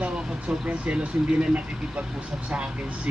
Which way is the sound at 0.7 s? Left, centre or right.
Right.